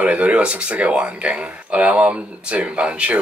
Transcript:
嚟到呢個熟悉嘅環境，我哋啱啱食完飯 chill。